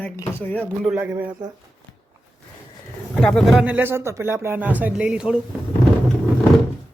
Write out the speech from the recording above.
નાખી લેશો યાર, ભૂંડું લાગે ભાઈ આ તો. અને આપણે ઘરાને લેશન તો પહેલાં આપણે આના આ સાઈડ લઈ લઈ થોડું.